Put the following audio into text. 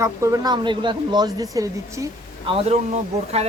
করবেন না, আমরা এগুলো এখন লস দিয়ে ছেড়ে দিচ্ছি। আমাদের অন্য বোরখার।